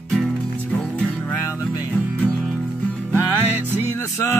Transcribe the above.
It's rolling round the bend. I ain't seen the sun.